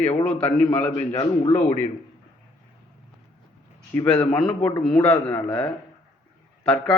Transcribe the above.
எவ்வளோ தண்ணி மழை பெஞ்சாலும் உள்ளே ஓடிடும். இப்போ இதை மண் போட்டு மூடாததுனால.